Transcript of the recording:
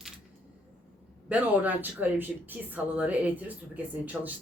Ben oradan çıkarayım şimdi pis halıları, elektrik süpürgesini çalıştırayım.